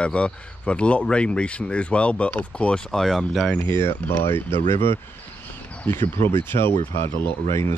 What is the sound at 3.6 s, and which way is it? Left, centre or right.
Speech, left.